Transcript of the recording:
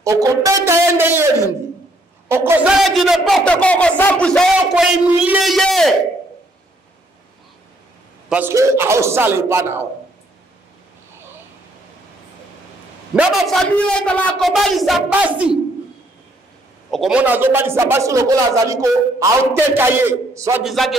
Okobeta ye ndenge olingi, okosala du n'importe quoi, okosambwisa ye, okohumilie ye, parce que aosala epa na yo. Na bafamille oyo ezalaka kobalisa basi, okomona azobalisa basi lokola azali ko aoteka ye, soit disant.